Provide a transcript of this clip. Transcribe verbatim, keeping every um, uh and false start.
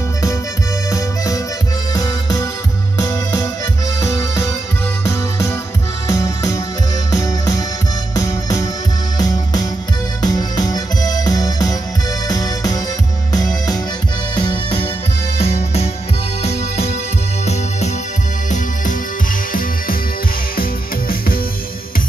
(no speech)